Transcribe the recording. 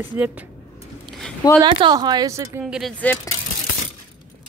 Zipped. Well, that's all high as I can get it zipped.